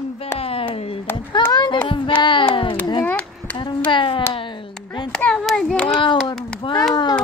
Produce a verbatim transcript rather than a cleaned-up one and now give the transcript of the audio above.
Well done. Well done. Well done. Wow, wow.